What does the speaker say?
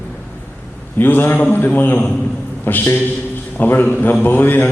യൂദായുടെ മരുമകളാണ്. പക്ഷേ അവൾ ഗർഭവതിയാ.